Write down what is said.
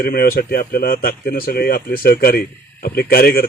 मिळवण्यासाठी आपल्याला ताकदीनं सगळे आपले सहकारी, आपले कार्यकर्ते.